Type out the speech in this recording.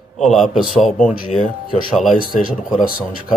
Olá pessoal, bom dia. Que Oxalá esteja no coração de cada